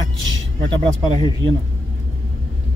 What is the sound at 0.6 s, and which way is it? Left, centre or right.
Speech, centre.